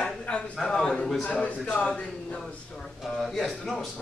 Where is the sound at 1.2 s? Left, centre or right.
Left.